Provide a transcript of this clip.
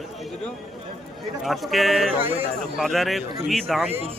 আজকে বাজারে খুবই দাম।